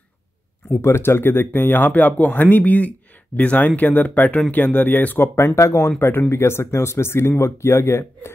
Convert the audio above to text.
ऊपर चल के देखते हैं, यहाँ पे आपको honey bee design के अंदर, पैटर्न के अंदर, या इसको आप पेंटागन पैटर्न भी कह सकते हैं, उसमें सीलिंग वर्क किया गया है।